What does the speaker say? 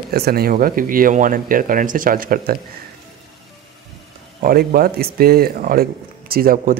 ऐसा नहीं होगा क्योंकि ये 1 एम्पियर करंट से चार्ज करता है। और एक बात इस पर और एक चीज़ आपको